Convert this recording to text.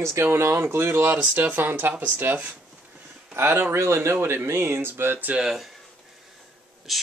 Going on, glued a lot of stuff on top of stuff. I don't really know what it means, but.